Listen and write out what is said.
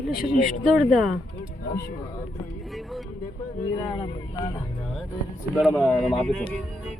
ಇಷ್ಟು ದೊಡ್ಡದಾ? ನಮ್ಮ ಆಫೀಸು.